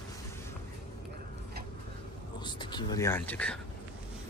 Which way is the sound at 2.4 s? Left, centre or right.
Centre.